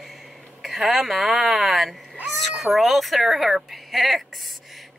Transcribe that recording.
Come on. Scroll through her pics.